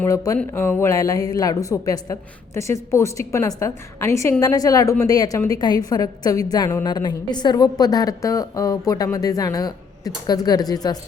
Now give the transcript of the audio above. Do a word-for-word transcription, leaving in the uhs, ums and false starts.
पण वळायला हे लाडू सोपे असतात, तसेच पौष्टिक पण असतात. आणि शेंगदाण्याच्या लाडूमध्ये याच्यामध्ये काही फरक चवीत जाणवणार नाही. हे सर्व पदार्थ पोटामध्ये जाणं तितकंच गरजेचं असतं.